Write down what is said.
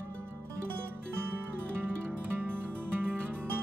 (no speech)